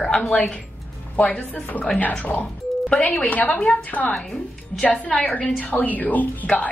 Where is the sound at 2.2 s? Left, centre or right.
Left.